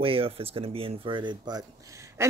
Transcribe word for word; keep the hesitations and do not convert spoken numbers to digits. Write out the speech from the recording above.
Way or if it's gonna be inverted, but